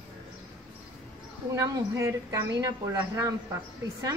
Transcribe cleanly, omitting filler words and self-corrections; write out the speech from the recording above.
Una mujer camina por la rampa pisando.